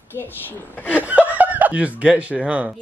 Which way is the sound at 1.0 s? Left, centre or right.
Centre.